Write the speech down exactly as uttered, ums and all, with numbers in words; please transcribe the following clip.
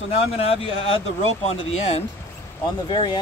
So now I'm gonna have you add the rope onto the end. On the very end.